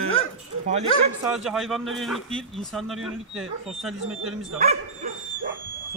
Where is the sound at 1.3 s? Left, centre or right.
Centre.